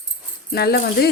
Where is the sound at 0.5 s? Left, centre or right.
Left.